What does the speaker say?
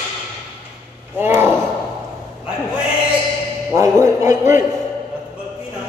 Oh. Lightweight! Lightweight, lightweight. Nothing but peanut.